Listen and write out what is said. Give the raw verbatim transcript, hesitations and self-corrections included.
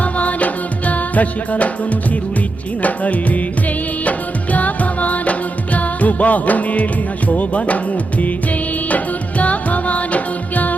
భవాని దుర్గా. శశికళతను సిరులిచ్చిన తల్లి. జై దుర్గా భవాని దుర్గా. సుబాహునేలిన శోభనమూర్తి. జై దుర్గా భవాని దుర్గా.